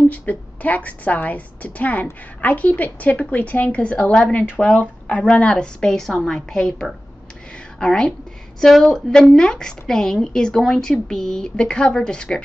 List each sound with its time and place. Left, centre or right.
0.1 s a woman's voice: left